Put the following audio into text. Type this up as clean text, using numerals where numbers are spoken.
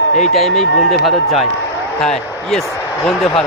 এই টাইমেই বন্দে ভারত যায়। হ্যাঁ, ইয়েস, বন্দে ভারত।